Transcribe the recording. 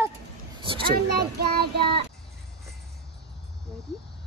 Such a weirdo. Ready?